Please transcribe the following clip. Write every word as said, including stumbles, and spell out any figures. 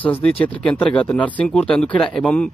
संसदीय क्षेत्र के अंतर्गत नरसिंहपुर, तेंदुखेड़ा एवं।